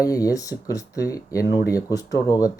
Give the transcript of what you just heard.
இயேசு கிறிஸ்து என்னுடைய குஷ்டரோகத்தை.